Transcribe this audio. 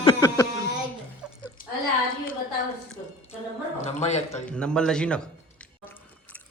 અલે આર્ય બતાવે છે તો નંબર. નંબર યાદ કરી. નંબર લખી નાખ.